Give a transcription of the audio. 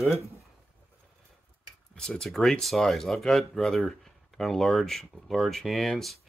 Good. It's a great size. I've got rather kind of large hands.